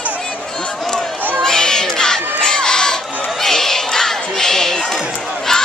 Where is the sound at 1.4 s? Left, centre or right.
Centre.